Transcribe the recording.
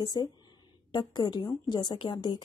से टक कर रही हूँ, जैसा कि आप देख।